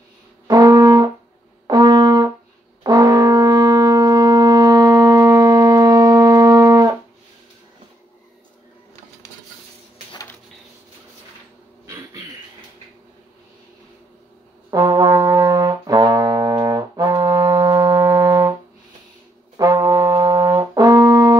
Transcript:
(no speech)